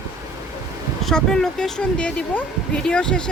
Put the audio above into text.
শপের লোকেশন দিয়ে দিব ভিডিও শেষে।